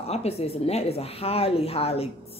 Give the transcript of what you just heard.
Opposites, and that is a highly, highly